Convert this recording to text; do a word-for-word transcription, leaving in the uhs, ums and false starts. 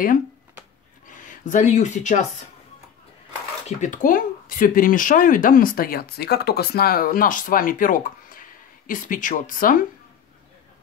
Залью сейчас кипятком, все перемешаю и дам настояться. И как только наш с вами пирог испечется,